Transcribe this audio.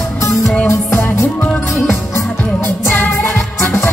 네온사인 불빛 아래.